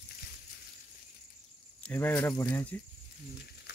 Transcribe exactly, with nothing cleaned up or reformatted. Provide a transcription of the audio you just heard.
ଏ ଭାଇ, ଏଇଟା ବଢ଼ିଆ ଅଛି।